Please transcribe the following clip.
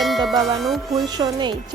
દબાવવાનું ભૂલશો નહીં.